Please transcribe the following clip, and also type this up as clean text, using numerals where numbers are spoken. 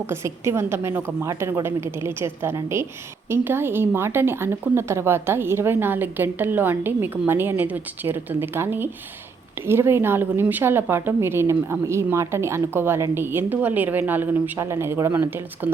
ఒక శక్తివంతమైన ఒక మాటను కూడా మీకు తెలియజేస్తానండి. ఇంకా ఈ మాటని అనుకున్న తర్వాత 24 గంటల్లో అండి మీకు మనీ అనేది వచ్చి చేరుతుంది. కానీ 24 నిమిషాల పాటు మీరు ఈ మాటని అనుకోవాలండి. ఎందువల్ల 24 నిమిషాలు అనేది కూడా మనం తెలుసుకుందాం.